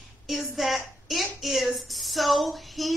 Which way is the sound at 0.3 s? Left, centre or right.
Centre.